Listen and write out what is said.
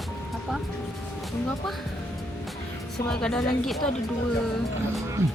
Apa? Tunggu apa? Sebab kat dalam gate tu ada dua.